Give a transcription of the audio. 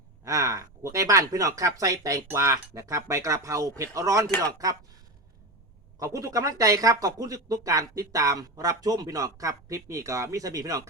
ขัวไก่บ้านพี่น้องครับใส่แตงกวานะครับใบกระเพราเผ็ดร้อนพี่น้องครับ ขอบคุณทุกกำลังใจครับขอบคุณทุกการติดตามรับชมพี่น้องครับคลิปนี้ก็มีสบีพี่น้อง